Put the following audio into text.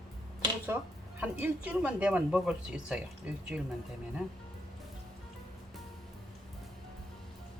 부어서 한 일주일만 되면 먹을 수 있어요. 일주일만 되면은.